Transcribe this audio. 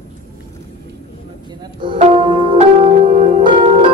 (no speech)